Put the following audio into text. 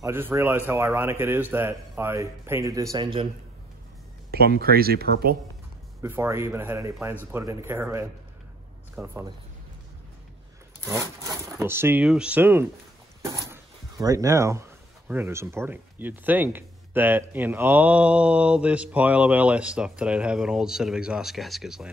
I just realized how ironic it is that I painted this engine plum crazy purple before I even had any plans to put it in a caravan. It's kind of funny. Well, we'll see you soon. Right now, we're gonna do some porting. You'd think that in all this pile of LS stuff that I'd have an old set of exhaust gaskets laying.